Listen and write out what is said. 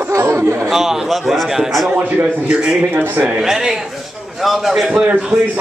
Oh, yeah. Oh, I love these guys. I don't want you guys to hear anything I'm saying. Ready? Okay, players, please.